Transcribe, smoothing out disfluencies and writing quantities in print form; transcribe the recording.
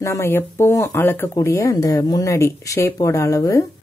நம்ம எப்பவும் அளக்கக்கூடிய அந்த முன்னாடி ஷேப்போட அளவு.